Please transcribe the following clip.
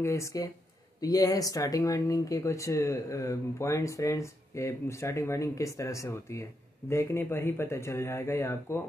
इसके। तो ये है स्टार्टिंग वाइंडिंग के कुछ पॉइंट्स फ्रेंड्स, कि स्टार्टिंग वाइंडिंग किस तरह से होती है, देखने पर ही पता चल जाएगा ये आपको।